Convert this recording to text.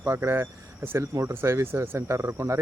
பார்க்குற self motor service centre இருக்கும். நிறைய.